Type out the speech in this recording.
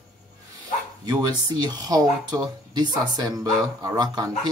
You will see how to disassemble a rack and